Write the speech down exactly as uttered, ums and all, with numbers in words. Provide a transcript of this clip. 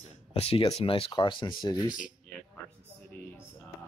I see you got some nice Carson Cities. Yeah, Carson Cities. Uh,